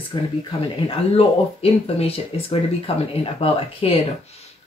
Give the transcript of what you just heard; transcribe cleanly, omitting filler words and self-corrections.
Going to be coming in. A lot of information is going to be coming in about a kid.